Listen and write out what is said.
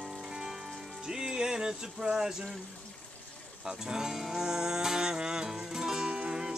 Gee, ain't it surprising how time